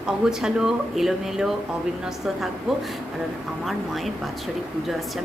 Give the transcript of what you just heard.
অগোছালো, এলোমেলো, অবিন্যস্ত থাকবো, কারণ আমার মায়ের বাৎসরিক পুজো আসছে।